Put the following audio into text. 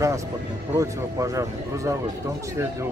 Транспортных, противопожарных, грузовых, в том числе для